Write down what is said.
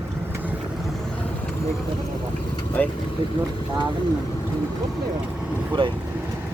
เด็ก ไป เด็กรถตามันน่ะมันกดเลยว่ะ ผู้ใด